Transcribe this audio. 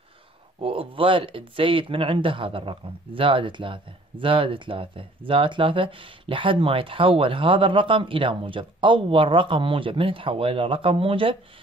وتظل تزيد من عنده هذا الرقم، زائد 3 زائد 3 زائد 3، لحد ما يتحول هذا الرقم إلى موجب. أول رقم موجب من يتحول إلى رقم موجب.